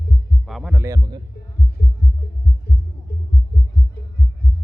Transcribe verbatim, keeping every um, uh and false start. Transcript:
ปลามันน่ะแล่นบ่เหรอ